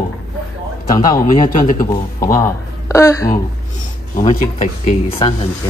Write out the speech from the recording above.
长大我们要赚这个不，好不好？嗯。我们去给三省钱。